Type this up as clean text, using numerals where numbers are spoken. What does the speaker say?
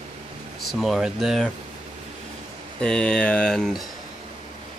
Some more right there. And